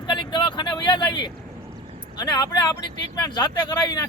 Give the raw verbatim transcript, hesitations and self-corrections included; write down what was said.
તાત્કાલિક દવાખાને વયા જ આવી અને આપણે આપણી ટ્રીટમેન્ટ જાતે કરાવી નાખી.